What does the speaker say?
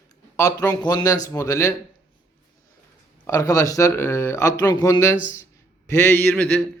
Atron Condens modeli. Arkadaşlar, Atron Condens P20'di.